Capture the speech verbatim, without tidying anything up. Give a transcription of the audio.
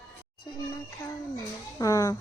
చిన్నగా ఉన్నాయి. ఆ.